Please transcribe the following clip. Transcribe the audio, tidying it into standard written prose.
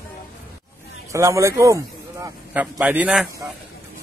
สลามอะลัยกุม ครับ สบายดีนะ